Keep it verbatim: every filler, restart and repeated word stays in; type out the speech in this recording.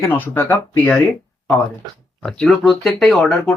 নশো টাকা পেয়ারে পাওয়া যাচ্ছে। আচ্ছা। এগুলো প্রত্যেকটাই অর্ডার।